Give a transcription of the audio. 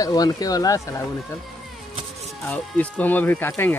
1K वाला साला वो निकल, और इसको हम अभी काटेंगे।